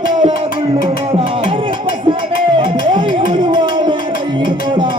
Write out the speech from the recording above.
துள்ளுதடா. கருப்பசாமி. அதே குருவாலே கையுதடா.